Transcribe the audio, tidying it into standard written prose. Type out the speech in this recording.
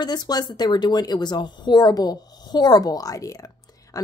This was that they were doing, it was a horrible, horrible idea.